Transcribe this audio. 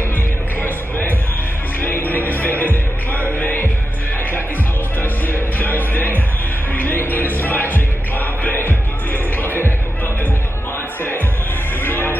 Me in the worst way. These lame niggas faker than a mermaid. I got these hoes thirsty every Thursday. We lit in the spot, drinking Bombay. Bucket like a bucket like a Monte. You know how